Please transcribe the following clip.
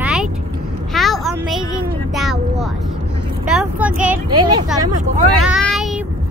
Right? How amazing that was. Don't forget to subscribe.